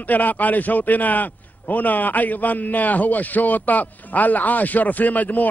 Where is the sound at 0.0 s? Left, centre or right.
Left.